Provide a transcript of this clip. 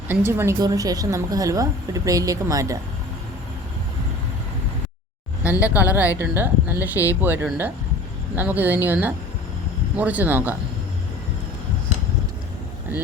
5 മണിക്കൂറിന് ശേഷം നമുക്ക് ഹൽവ ഒരു പ്ലേറ്റിലേക്ക് മാറ്റാം. നല്ല കളറായിട്ടുണ്ട്, നല്ല ഷേപ്പുമായിട്ടുണ്ട്. നമുക്കിതിനി ഒന്ന് മുറിച്ച് നോക്കാം.